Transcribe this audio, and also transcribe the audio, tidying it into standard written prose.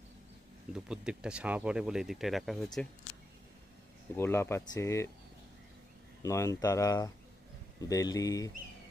দুপুর দিকটা ছাওয়া পড়ে বলে এই দিকটায় রাখা হয়েছে। গোলাপ আছে, নয়নতারা, বেলি।